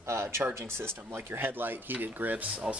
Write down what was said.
charging system, like your headlight, heated grips, all